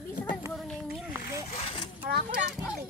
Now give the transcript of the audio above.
Bisa kan gurunya yang milih, Dek. Kalau aku yang pilih.